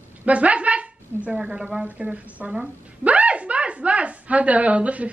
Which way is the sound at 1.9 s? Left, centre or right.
Right.